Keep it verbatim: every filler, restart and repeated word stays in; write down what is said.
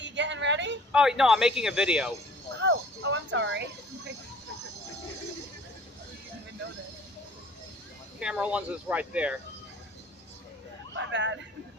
You getting ready? Oh, no, I'm making a video. Oh, oh, I'm sorry. I didn't even notice. Camera one's is right there. My bad.